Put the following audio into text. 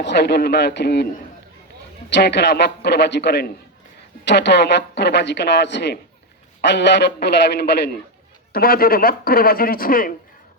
খায়রুল মাকিরিন। যেখানে মক্করবাজি করেন, যত মক্করবাজি কেন আছে, আল্লাহ রব্বুল আলামিন বলেন, তোমাদের মক্করবাজির চেয়ে।